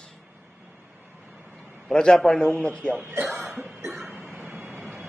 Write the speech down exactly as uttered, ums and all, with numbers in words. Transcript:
પ્રજાપાળને ઊંઘ નથી આવતી.